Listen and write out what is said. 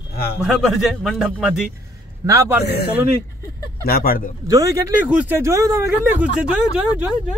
બરાબર છે, મંડપમાંથી ના પાડતી. સલોની ના પાડ દો. જોયું કેટલી ખુશ છે? જોયું તમે કેટલી ખુશ છે? જોયું જોયું જોયું જોયું.